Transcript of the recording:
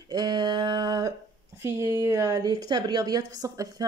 في لكتاب الرياضيات في الصف الثاني.